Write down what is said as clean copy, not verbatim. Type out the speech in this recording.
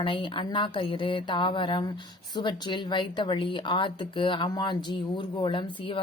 அண்ணாக்கயிறு, தாவரம், சுவற்றில் வைத்தவழி, ஆத்துக்கு, அமாஞ்சி, ஊர்கோலம்,